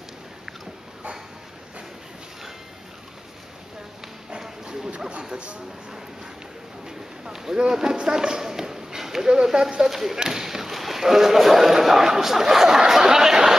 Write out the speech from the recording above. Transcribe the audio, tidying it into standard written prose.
我叫做タッチタッチ。我叫做タッチタッチ。